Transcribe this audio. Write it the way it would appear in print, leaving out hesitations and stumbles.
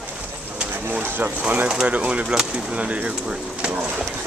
Most jobs. Wonder if we're the only black people in the airport. No.